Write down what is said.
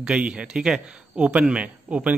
गई है, ठीक है। ओपन में, ओपन।